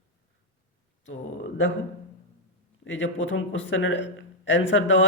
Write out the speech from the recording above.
তো দেখো, এই যে প্রথম কোশ্চেনের অ্যান্সার দেওয়া।